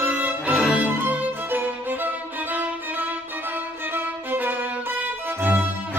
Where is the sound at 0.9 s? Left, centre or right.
Right.